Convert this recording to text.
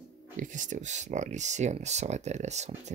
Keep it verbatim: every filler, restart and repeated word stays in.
You can still slightly see on the side there, there's something.